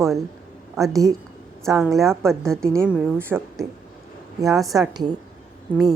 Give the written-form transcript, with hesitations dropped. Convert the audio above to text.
फल अधिक चांगल्या पद्धतीने मिळू शकते. यासाठी मी.